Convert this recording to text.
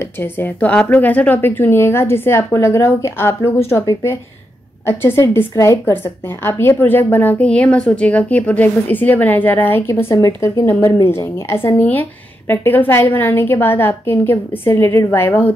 अच्छे से है। तो आप लोग ऐसा टॉपिक चुनिएगा जिससे आपको लग रहा हो कि आप लोग उस टॉपिक पे अच्छे से डिस्क्राइब कर सकते हैं। आप ये प्रोजेक्ट बना के ये मत सोचिएगा कि ये प्रोजेक्ट बस इसीलिए बनाया जा रहा है कि बस सबमिट करके नंबर मिल जाएंगे, ऐसा नहीं है। प्रैक्टिकल फाइल बनाने के बाद आपके इनके से रिलेटेड वाइवा होता।